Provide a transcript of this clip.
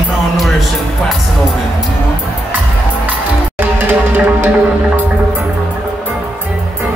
Malnourished and Pasanovin, you know?